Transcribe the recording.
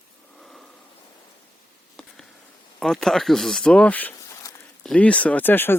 Отак вздовж лісу. Оце що.